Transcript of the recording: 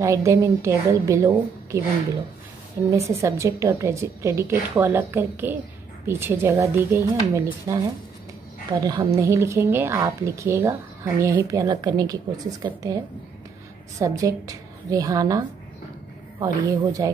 Write them in table below given below. इनमें से subject और प्रेडिकेट को अलग करके पीछे जगह दी गई है, उनमें लिखना है, पर हम नहीं लिखेंगे, आप लिखिएगा। हम यहीं पे अलग करने की कोशिश करते हैं। सब्जेक्ट रेहाना और ये हो जाएगा।